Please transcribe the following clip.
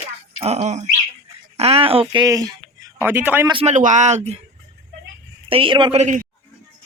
Oo. Ah, okay. O, dito kami mas maluwag. Tayo, irwar ko lagi.